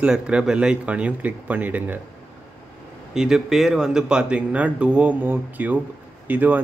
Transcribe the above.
இருக்கிற பெல் ஐக்கானையும் கிளிக் பண்ணிவிடுங்க. இது பேர் வந்து பார்த்திங்கன்னா டுவோமோ கியூப். இது.